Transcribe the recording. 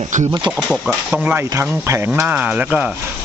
คือมันสกปรกอะต้องไล่ทั้งแผงหน้าแล้วก็